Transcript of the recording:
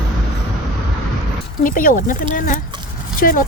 มีประโยชน์นะเพื่อนๆนะ ช่วยลด